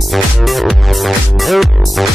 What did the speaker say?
(no speech)